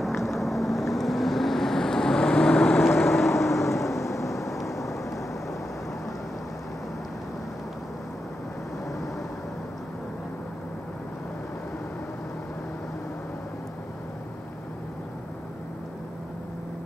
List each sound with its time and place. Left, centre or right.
0.0 s vehicle: centre
3.3 s vehicle: left